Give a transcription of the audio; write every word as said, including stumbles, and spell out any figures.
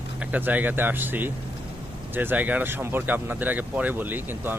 একটা জায়গাতে আসছি, যে জায়গাটা সম্পর্কে আপনাদের আগে পরে বলি, কিন্তু।